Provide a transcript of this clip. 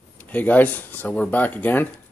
Hey guys, so we're back again.